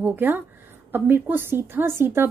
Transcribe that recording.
हो गया। अब मेरे को सीधा सीधा।